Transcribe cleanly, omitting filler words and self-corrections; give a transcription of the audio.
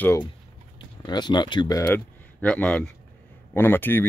So that's not too bad. Got one of my TV.